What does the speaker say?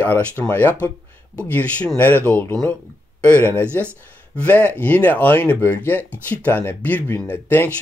Araştırma yapıp bu girişin nerede olduğunu öğreneceğiz. Ve yine aynı bölge iki tane birbirine denk.